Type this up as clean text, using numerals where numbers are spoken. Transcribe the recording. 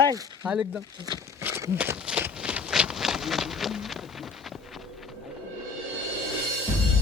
હાલ એકદમ.